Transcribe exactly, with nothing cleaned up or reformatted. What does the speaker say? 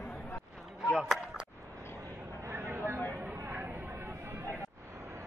Yeah.